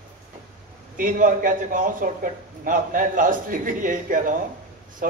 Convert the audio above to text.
3 बार कह चुका हूँ, शॉर्टकट ना अपना, लास्टली भी यही कह रहा हूँ।